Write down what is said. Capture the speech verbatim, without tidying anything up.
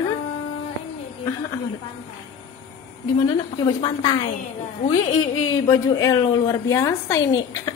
Uh, ini di, di pantai. Di mana nak pakai baju pantai? Wih, ih, ih, baju Elo luar biasa ini.